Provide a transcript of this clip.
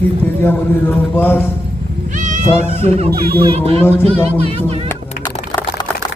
की त्याच्यामध्ये जवळपास 700 कोटीच्या रोडाचे कामं नुसतं झाले.